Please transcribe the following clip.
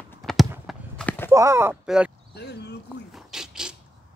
Ouah, pénal.